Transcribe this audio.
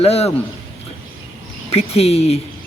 เริ่ม พิธี